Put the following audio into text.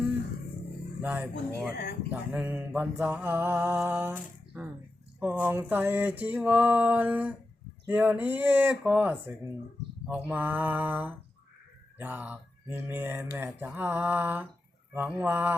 ได้บวชตั้ง1 พรรษา ของไตรจีวร เดี๋ยวนี้ก็สึก ออกมา อยากมีเมียแม่จ๋า หวังว่า